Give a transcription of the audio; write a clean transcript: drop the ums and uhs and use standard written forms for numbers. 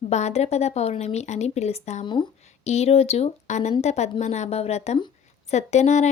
భాద్రపద పౌర్ణమి అని పిలుస్తాము. ఈరోజు అనంత పద్మనాభ వ్రతం, సత్యనారాయణ.